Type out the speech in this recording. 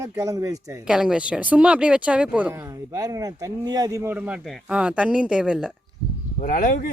கிழங்கு வேஸ்ட் ஆயிரும். கிழங்கு வேஸ்ட் ஆயிடும். சும்மா அப்படியே வச்சாவே போதும். இது பாருங்க, நான் தண்ணியே அதிகமாக விட மாட்டேன். தண்ணியும் தேவையில்லை. ஓரளவுக்கு.